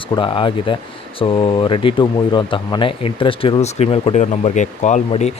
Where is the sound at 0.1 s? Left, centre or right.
Centre.